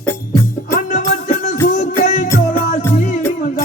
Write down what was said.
અન વચન શું કે 84.